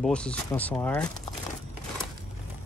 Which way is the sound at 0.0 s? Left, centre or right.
Centre.